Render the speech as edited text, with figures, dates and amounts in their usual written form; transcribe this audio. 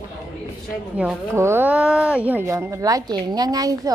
Giờ cửa giờ giờ lái chuyện ngay ngay.